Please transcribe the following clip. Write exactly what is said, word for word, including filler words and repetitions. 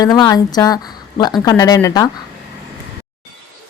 നിന്ന് വാങ്ങിച്ച കണ്ണടയാണ് കേട്ടോ.